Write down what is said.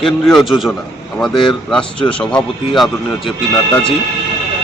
কেন্দ্রীয় যোজনা আমাদের রাষ্ট্রীয় সভাপতি আদরণীয় জেপি নাড্ডাজি।